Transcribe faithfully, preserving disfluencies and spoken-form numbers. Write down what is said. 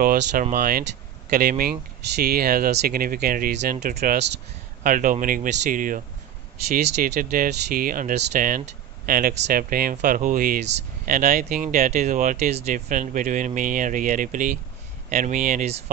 Crossed her mind, claiming she has a significant reason to trust her Dominik Mysterio. She stated that she understands and accepts him for who he is. And I think that is what is different between me and Rhea Ripley and me and his.